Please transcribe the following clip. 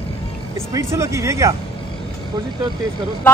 Speed slow की है क्या? थोड़ी सी तो तेज करो।